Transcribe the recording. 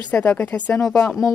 Sədaqət Həsənova, Molla.